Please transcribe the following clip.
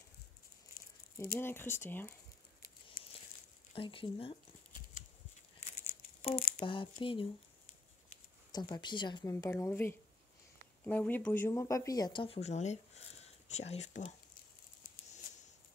Il est bien incrusté, hein. Avec une main. Oh, papinou. Attends, papy, j'arrive même pas à l'enlever. Bah oui, bonjour mon papy. Attends, faut que je l'enlève. J'y arrive pas.